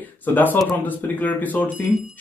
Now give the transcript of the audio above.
So that's all from this particular episode team.